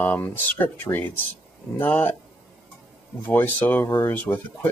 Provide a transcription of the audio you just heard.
Script reads, not voiceovers with